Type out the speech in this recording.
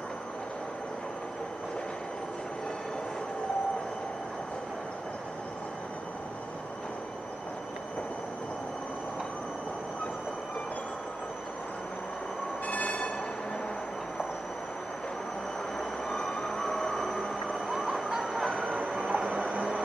(no speech)